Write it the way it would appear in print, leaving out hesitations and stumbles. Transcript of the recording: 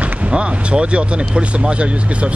Judge, attorney, police, marshal, 유스키.